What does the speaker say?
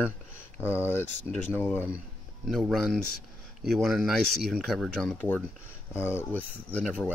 There's no runs. You want a nice even coverage on the board with the NeverWet.